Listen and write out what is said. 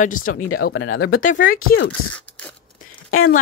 I just don't need to open another, but they're very cute. And